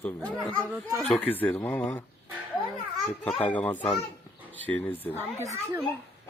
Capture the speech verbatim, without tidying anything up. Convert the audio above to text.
Çok izlerim ama hep Tatar Ramazan şeyini izlerim. Tam gözüküyor mu?